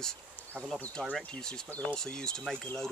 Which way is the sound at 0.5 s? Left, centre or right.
Right.